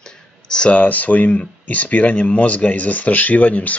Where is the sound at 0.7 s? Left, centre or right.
Left.